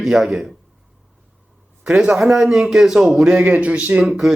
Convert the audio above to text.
이야기해요. 그래서 하나님께서 우리에게 주신 그